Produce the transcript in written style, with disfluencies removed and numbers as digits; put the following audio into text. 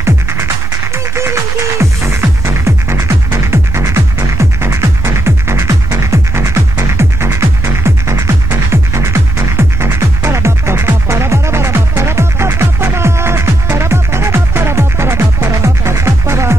(no speech)